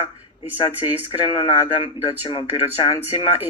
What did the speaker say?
I sad se iskreno nadam da ćemo Piroćancima i